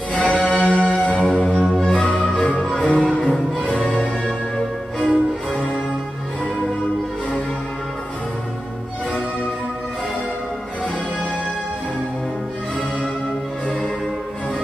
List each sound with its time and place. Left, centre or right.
0.1 s music: centre